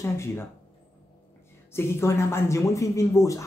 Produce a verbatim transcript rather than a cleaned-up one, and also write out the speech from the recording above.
cinq G là, c'est que quand un du monde fin vin.